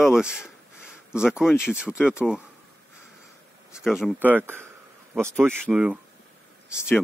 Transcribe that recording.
Осталось закончить вот эту, скажем так, восточную стену.